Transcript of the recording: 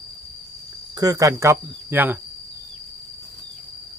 คือกันกับหยัง